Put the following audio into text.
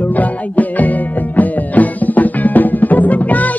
Crying. Just a guy.